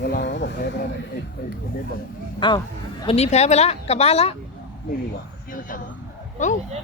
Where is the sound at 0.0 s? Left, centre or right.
Left.